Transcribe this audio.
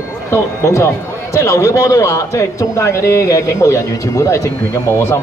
都冇錯，即係劉曉波都話，即係中間嗰啲嘅警務人員全部都係政權嘅磨心。